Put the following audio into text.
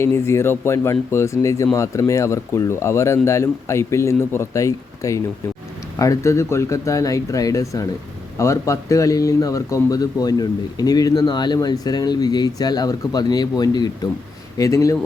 ഇനി 0.1% മാത്രമേ അവർക്കുള്ളൂ. അവർ എന്തായാലും IPL നിന്ന് പുറത്തായി കഴിഞ്ഞു. അടുത്തത് കൊൽക്കത്ത നൈറ്റ് റൈഡേഴ്സ് ആണ്. അവർ 10 കളിയിൽ നിന്ന് അവർക്ക് 9 പോയിന്റ് ഉണ്ട്. ഇനി വരുന്ന 4 മത്സരങ്ങളിൽ വിജയിച്ചാൽ അവർക്ക് 17 പോയിന്റ് കിട്ടും. ഏതെങ്കിലും